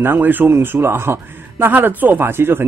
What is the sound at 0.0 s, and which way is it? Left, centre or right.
A man's voice, right.